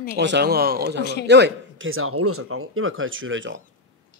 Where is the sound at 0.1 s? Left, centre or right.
Right.